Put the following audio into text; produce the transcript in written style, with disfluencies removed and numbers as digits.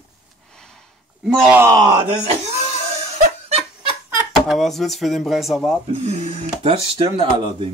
Boah, das. Aber was willst du für den Preis erwarten? Das stimmt allerdings.